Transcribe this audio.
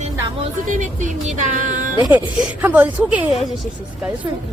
남원 수제 맥주입니다. 네, 한번 소개해 주실 수 있을까요? 술.